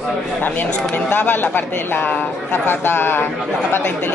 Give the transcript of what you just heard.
También os comentaba la parte de la azafata inteligente.